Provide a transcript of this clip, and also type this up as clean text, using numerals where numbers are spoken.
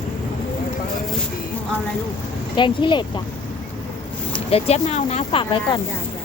มึงเอาอะไรลูก แกงขี้เหล็กจ้ะ เดี๋ยวเจี๊ยบมาเอานะ ฝากไว้ก่อน จ้าจ้า